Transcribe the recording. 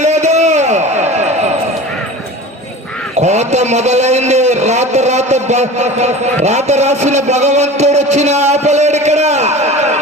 లేదు. కోత మొదలైంది. రాత రాసిన భగవంతుడు వచ్చిన ఆపలేడు ఇక్కడ.